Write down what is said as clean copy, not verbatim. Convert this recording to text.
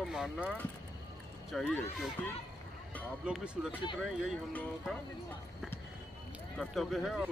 मानना चाहिए, क्योंकि आप लोग भी सुरक्षित रहें, यही हम लोगों का कर्तव्य है।